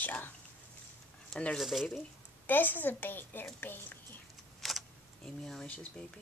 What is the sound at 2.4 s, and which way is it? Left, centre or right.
A woman's voice, left.